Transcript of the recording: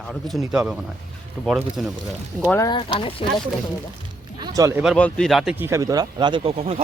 আরও কিছু নিতে হবে মনে হয়, একটু বড় কিছু নেবো দাঁড়া। গলার আর কানের সেটা সেটা করে দাও। চল এবার বল তুই রাতে কি খাবি? তোরা রাতে কখন?